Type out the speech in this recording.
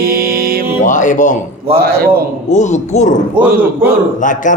ওয়া এবং। ওয়া এবং। উযকুর। উযকুর।